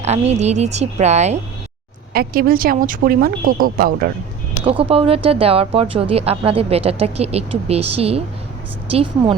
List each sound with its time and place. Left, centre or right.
0.0 s speech: right
2.1 s speech: right
4.6 s speech: right